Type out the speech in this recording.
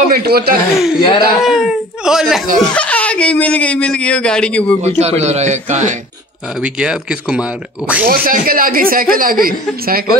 Minute उतर यार। ओ आ गई, मिल गई, मिल गई, वो गाड़ी के पीछे पड़ी। कहाँ है? अभी गया, अब किसको मार रहा है? वो साइकिल आ गई, साइकिल आ गई, साइकिल।